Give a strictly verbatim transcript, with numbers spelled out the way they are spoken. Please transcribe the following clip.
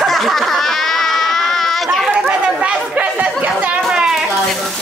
That would have been the best Christmas gift ever.